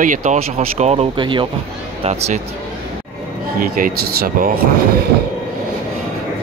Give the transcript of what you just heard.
Etagen kannst du anschauen hier oben. That's it. Hier geht es jetzt aber hoch.